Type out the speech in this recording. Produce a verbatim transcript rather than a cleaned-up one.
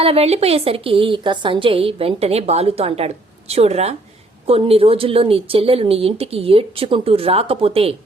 అలా వెళ్ళిపోయేసరికి ఇక సంజయ్ వెంటనే బాలుతో అంటాడు, చూడరా, కొన్ని రోజుల్లో నీ చెల్లెలు నీ ఇంటికి ఏడ్చుకుంటూ రాకపోతే.